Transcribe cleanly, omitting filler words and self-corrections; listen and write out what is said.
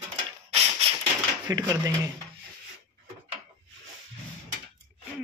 Fit कर देंगे।